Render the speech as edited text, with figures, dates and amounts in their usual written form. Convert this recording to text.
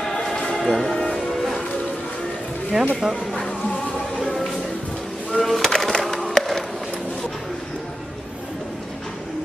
Ya, betul.